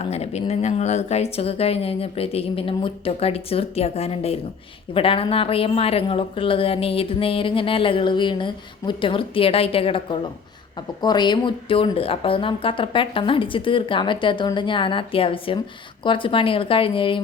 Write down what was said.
അങ്ങനെ പിന്നെ ഞങ്ങളത് കഴിച്ചൊക്കെ കഴിഞ്ഞ് കഴിഞ്ഞപ്പോഴത്തേക്കും പിന്നെ മുറ്റമൊക്കെ അടിച്ച് വൃത്തിയാക്കാനുണ്ടായിരുന്നു. ഇവിടെയാണെങ്കിൽ നിറയെ മരങ്ങളൊക്കെ ഉള്ളത് കാരണം ഏത് നേരം ഇങ്ങനെ ഇലകൾ വീണ് മുറ്റം വൃത്തികേടായിട്ടേ കിടക്കുള്ളൂ. അപ്പോൾ കുറേ മുറ്റമുണ്ട്. അപ്പോൾ അത് നമുക്ക് അത്ര പെട്ടെന്ന് അടിച്ച് തീർക്കാൻ പറ്റാത്തതുകൊണ്ട് ഞാൻ അത്യാവശ്യം കുറച്ച് പണികൾ കഴിഞ്ഞ് കഴിയുമ്പോൾ.